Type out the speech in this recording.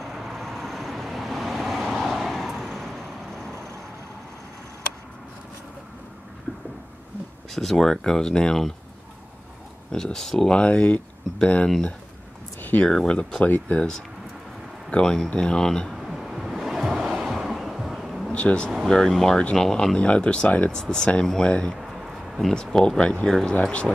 This is where it goes down. There's a slight bend here where the plate is going down. Just very marginal. On the other side, it's the same way. And this bolt right here is actually